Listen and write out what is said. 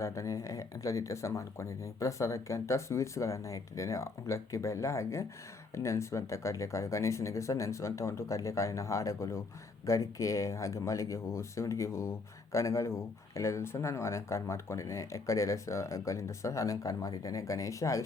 ಆರಾಧನೆ ಎಲ್ಲ ರೀತಿಯ ಸಹ ಮಾಡ್ಕೊಂಡಿದ್ದೀನಿ. ಪ್ರಸಾದಕ್ಕೆ ಅಂತ ಸ್ವೀಟ್ಸ್ಗಳನ್ನು ಇಟ್ಟಿದ್ದೇನೆ. ಅವಲಕ್ಕಿ, ಬೆಲ್ಲ, ಹಾಗೆ ನೆನೆಸುವಂಥ ಕಡಲೆಕಾಳು, ಗಣೇಶನಿಗೆ ಸಹ ನೆನೆಸುವಂಥ ಒಂದು ಕಡಲೆಕಾಳಿನ ಹಾರಗಳು, ಗರಿಕೆ, ಹಾಗೆ ಮಲ್ಲಿಗೆ ಹೂವು, ಸುಂಡಿಗೆ ಹೂವು, ಕಣಗಳ ಹೂವು ಎಲ್ಲದನ್ನು ಸಹ ನಾನು ಅಲಂಕಾರ ಮಾಡ್ಕೊಂಡಿದ್ದೇನೆ. ಕಡೆ ಎಲ್ಲ ಸಹ ಗಳಿಂದ ಸಹ ಅಲಂಕಾರ ಮಾಡಿದ್ದೇನೆ ಗಣೇಶ ಹಾಗೆ.